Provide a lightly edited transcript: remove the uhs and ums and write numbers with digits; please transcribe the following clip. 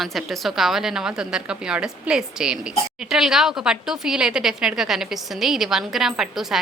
Concept. So కావాలన్న వాళ్ళు తొందరగా మీ ఆర్డర్స్ ప్లేస్ చేయండి. లిటరల్గా ఒక పట్టు ఫీల్ అయితే డెఫినెట్గా కనిపిస్తుంది. ఇది 1 గ్రామ్ పట్టు.